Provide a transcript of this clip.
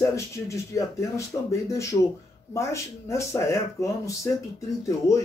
Aristides de Atenas também deixou. Mas nessa época, ano 138,